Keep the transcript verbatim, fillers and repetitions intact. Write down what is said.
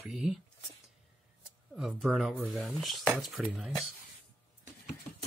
Of Burnout Revenge, so that's pretty nice.